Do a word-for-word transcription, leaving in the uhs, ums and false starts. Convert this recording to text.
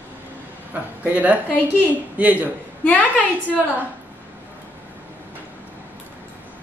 ആ, കഴിക്കട്ടെ. കഴിക്ക്. ഈ കഴിച്ചോ? ഞാൻ കഴിച്ചോളാ.